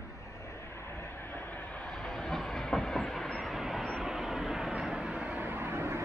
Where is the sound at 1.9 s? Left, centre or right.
Centre; by 6.0 s right.